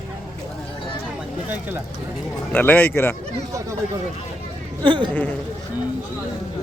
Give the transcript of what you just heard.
നല്ല കഴിക്കലാ.